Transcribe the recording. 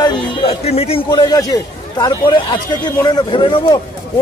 একটি মিটিং করে গেছে, তারপরে আজকে কি মনে ভেবে নেবো?